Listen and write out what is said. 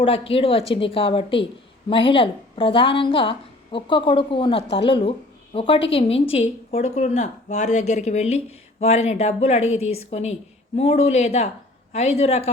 కూడా కీడు వచ్చింది కాబట్టి మహిళలు ప్రధానంగా ఒక్క కొడుకు ఉన్న తల్లులు ఒకటికి మించి కొడుకులున్న వారి దగ్గరికి వెళ్ళి వారిని డబ్బులు అడిగి తీసుకొని 3 లేదా 5 రకాల.